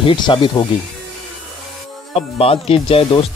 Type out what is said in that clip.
Hit साबित होगी। अब बात की जाए दोस्तों।